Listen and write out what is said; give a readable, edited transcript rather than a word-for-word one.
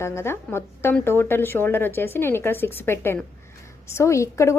కదా, మొత్తం total shoulder వచ్చేసి నేను ఇక్కడ 6 పెట్టాను. సో ఇక్కడ.